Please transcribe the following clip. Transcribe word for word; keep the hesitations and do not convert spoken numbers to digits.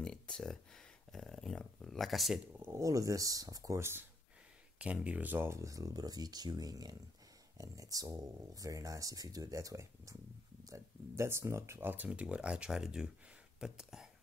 It, uh, uh, you know, like I said, all of this, of course, can be resolved with a little bit of E Qing, and, and it's all very nice if you do it that way. That, that's not ultimately what I try to do, but.